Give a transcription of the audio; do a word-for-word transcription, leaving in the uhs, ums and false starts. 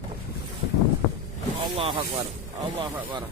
Allah Akbar, Allah Akbar.